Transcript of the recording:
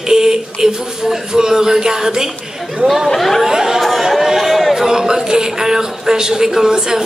Et vous me regardez? Ouais. Bon, ok, alors bah, je vais commencer à